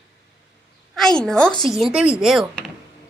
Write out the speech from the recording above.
Ay, no, siguiente video.